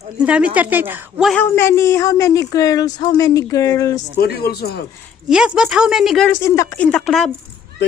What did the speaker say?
Ang dami 38. Why, how many girls? How many girls? Body also have. Yes, but how many girls in the club?